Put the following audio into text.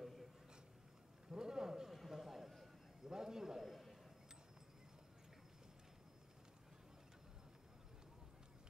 それではお聴きください。グラビューラです。